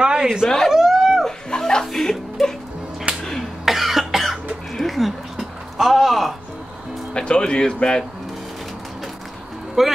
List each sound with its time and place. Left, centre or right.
0.0 s a sound: centre
1.2 s chuckle: centre
2.4 s music: centre
3.6 s cough: centre
4.7 s a sound: centre
7.2 s speech: left
9.8 s speech: centre